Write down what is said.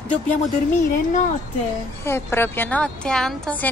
Dobbiamo dormire, è notte. È proprio notte, Anto. Se